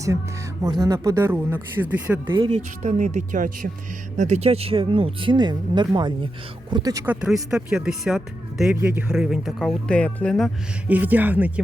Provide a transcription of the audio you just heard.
Можна на подарунок. 69 штани дитячі. На дитячі, ну, ціни нормальні. Курточка 359 гривень, така утеплена і вдягнуті.